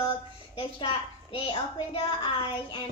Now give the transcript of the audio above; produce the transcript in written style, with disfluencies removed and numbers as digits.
They opened their eyes and.